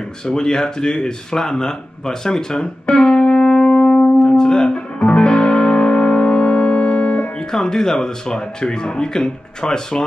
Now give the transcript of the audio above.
So what you have to do is flatten that by semitone down to there. You can't do that with a slide too easy. You can try